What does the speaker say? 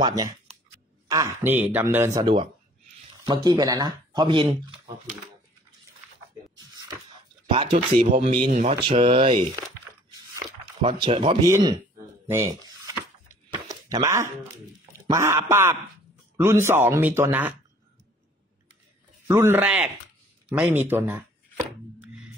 หวัดไง อ่ะนี่ดำเนินสะดวก เมื่อกี้เป็นอะไรนะพ่อพิน พระชุดศรีพรหมินทร์พ่อเชย พ่อเชยพ่อพิน นี่ เห็นไหม มหาปราบรุ่นสองมีตัวนะ รุ่นแรกไม่มีตัวนะ